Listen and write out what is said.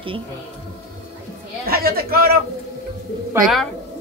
Aquí. Yo te cobro. Paga.